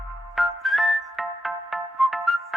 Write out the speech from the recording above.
(no speech)